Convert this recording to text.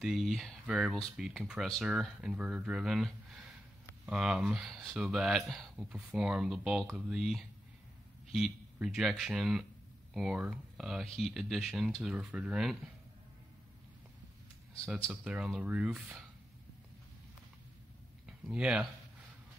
The variable speed compressor, inverter driven, so that will perform the bulk of the heat rejection or heat addition to the refrigerant. So that's up there on the roof. Yeah.